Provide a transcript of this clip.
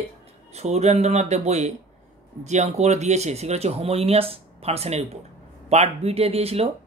সৌরেন্দ্রনাথ বইয়ে যে অঙ্কগুলো দিয়েছে সেগুলো হচ্ছে হোমোজিনিয়াস ফাংশনের উপর। পার্ট বিতে দিয়েছিল।